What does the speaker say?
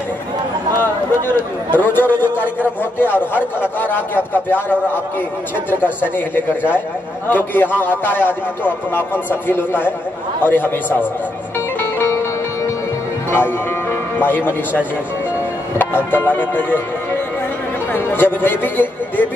रोजो रोजो कार्यक्रम होते हैं और हर कलाकार आके आपका प्यार और आपके क्षेत्र का स्नेह लेकर जाए, क्योंकि यहाँ आता है आदमी तो अपनापन सा फील होता है और ये हमेशा होता है। आइए माही मनीषा जी, अब तो लागत है जब देवी।